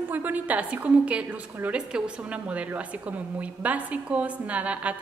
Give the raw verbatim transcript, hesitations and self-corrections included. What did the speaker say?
Muy bonita, así como que los colores que usa una modelo, así como muy básicos, nada.